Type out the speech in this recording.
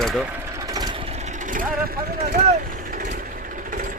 ಅದು.